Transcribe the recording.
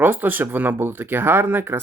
Просто щоб воно було таке гарне, красиве.